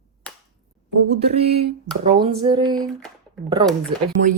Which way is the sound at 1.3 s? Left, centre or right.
Centre.